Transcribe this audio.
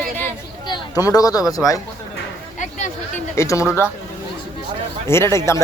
Tomato কত বেছে ভাই? এই টমেটোটা? এর দাম।